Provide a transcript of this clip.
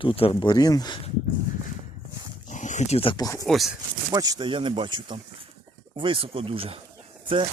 Тут арборін. Хотів так ось, бачите, я не бачу там. Високо дуже. Це.